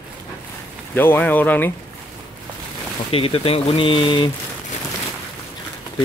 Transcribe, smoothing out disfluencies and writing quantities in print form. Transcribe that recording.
Jauh orang ni. Okey, kita tengok guni.